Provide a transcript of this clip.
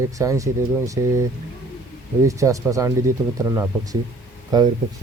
180 ते 220च्या आसपास अंडी देतो मित्रांनो हा पक्षी, कावेरी पक्षी.